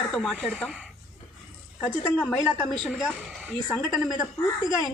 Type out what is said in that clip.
గారితో మాట్లాడతాం. ఖచ్చితంగా మహిళా కమిషన్గా ఈ సంఘటన మీద పూర్తిగా.